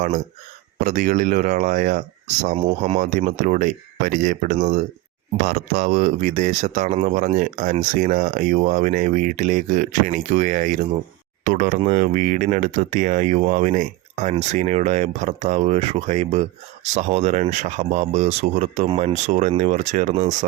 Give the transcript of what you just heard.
ആണ് പ്രതികളിലൊരാളായ സമൂഹമാധ്യമത്തിലൂടെ പരിചയപ്പെടുന്നത്. ഭർത്താവ് വിദേശത്താണെന്ന് പറഞ്ഞ് അൻസീന യുവാവിനെ വീട്ടിലേക്ക് ക്ഷണിക്കുകയായിരുന്നു. തുടർന്ന് വീടിനടുത്തെത്തിയ യുവാവിനെ അൻസീനയുടെ ഭർത്താവ് ഷുഹൈബ്, സഹോദരൻ ഷഹബാബ്, സുഹൃത്ത് മൻസൂർ എന്നിവർ ചേർന്ന്.